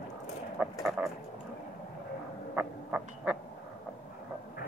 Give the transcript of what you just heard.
(no speech)